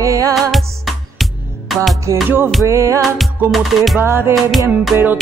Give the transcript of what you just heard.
Pa' que yo vea cómo te va de bien, pero.